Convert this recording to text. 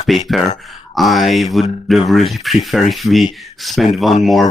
Paper. I would really prefer if we spend one more